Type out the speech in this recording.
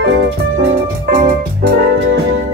(no speech)